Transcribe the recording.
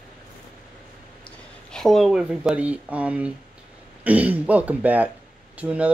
Hello everybody, welcome back to another